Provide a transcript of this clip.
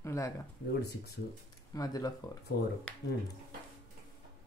ఇలాగా. ఇది కూడా 6, మధ్యలో 4. 4.